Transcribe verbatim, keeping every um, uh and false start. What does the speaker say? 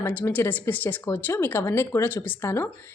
మంచి మంచి రెసిపీస్ చేసుకోవచ్చు. మీకు అవన్నీ కూడా చూపిస్తాను.